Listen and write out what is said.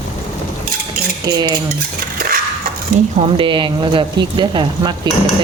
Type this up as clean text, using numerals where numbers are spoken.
เครื่องแกง นี่หอมแดงแล้วก็พริกด้วยค่ะ มักพริกก็ใส่